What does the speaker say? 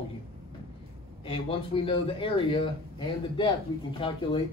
And once we know the area and the depth, we can calculate